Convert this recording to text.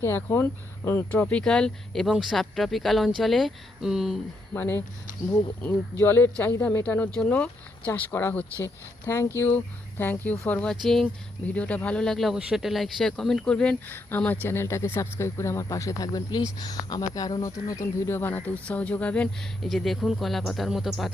এখন ট্রপিক্যাল এবং সাবট্রপিক্যাল অঞ্চলে মানে জলের চাহিদা মেটানোর জন্য চাষ করা হচ্ছে। Thank you for watching. ভিডিওটা ভালো লাগলে অবশ্যই একটা like, share, comment করবেন। আমার চ্যানেলটাকে সাবস্ক্রাইব করে আমার পাশে থাকবেন প্লিজ। আমাকে আরও নতুন নতুন ভিডিও বানাতে উৎসাহ যোগাবেন। এই যে দেখুন কলা পাতার মতো পাতা।